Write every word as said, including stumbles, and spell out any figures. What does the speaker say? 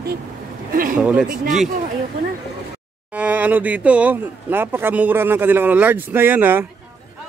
So let's G. Ayoko na. Uh, ano dito, oh, napakamura ng kanilang ano, large na yan ah.